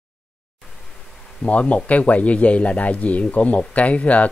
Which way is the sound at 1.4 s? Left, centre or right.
Left.